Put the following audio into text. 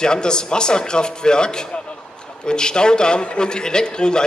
Sie haben das Wasserkraftwerk und Staudamm und die Elektroleitung.